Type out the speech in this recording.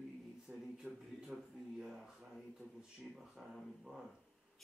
He said he took the sheep achar hamidbar.